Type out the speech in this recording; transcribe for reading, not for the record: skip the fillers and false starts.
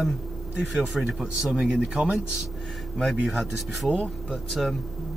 Do feel free to put something in the comments. Maybe you've had this before, but.